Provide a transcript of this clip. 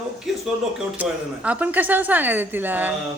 केस डोक्यावर ठेवायचा नाही. आपण कशाला सांगायचं तिला?